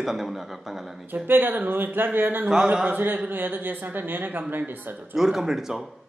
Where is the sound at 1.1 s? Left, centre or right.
Right.